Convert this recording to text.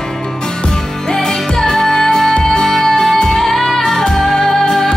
Let it go.